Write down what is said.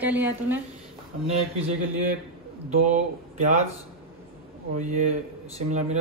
क्या लिया तूने? हमने एक पिज़्ज़े के लिए 2 प्याज और ये शिमला मिर्च।